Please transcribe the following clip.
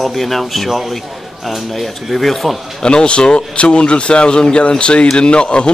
All be announced shortly, and yeah, it's going to be real fun. And also 200,000 guaranteed and not